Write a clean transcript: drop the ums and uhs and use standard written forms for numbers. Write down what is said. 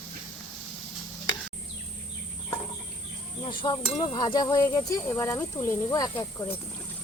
সবগুলো ভাজা হয়ে গেছে, এবার আমি তুলে নিব এক এক করে।